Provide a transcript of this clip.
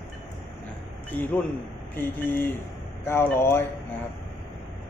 นะ P รุ่น PT 900 นะครับ